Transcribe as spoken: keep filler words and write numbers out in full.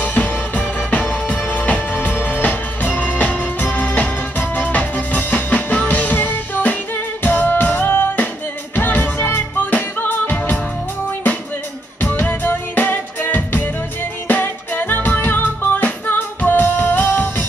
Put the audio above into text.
Doliny, doliny, doliny, klamę się podziwo mój miły. Chorę dolineczkę, zbiero zielineczkę na moją bolesną głowę.